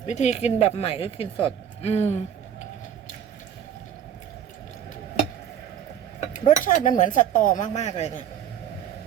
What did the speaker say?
วิธีกินแบบใหม่ก็กินสด รสชาติมันเหมือนสตอมาก ๆ เลยเนี่ย